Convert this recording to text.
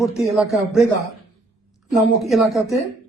এলাকা ব্রেগা নামক এলাকাতে।